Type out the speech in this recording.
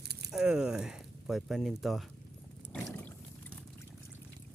เอ้ยปล่อยปลานิลต่อ